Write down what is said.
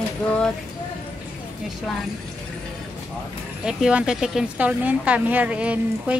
Good. This one. If you want to take installment, come here in Queen.